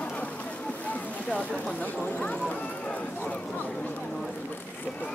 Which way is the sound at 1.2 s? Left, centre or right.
Left.